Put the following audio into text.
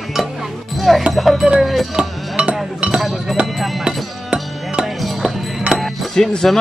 Sinso.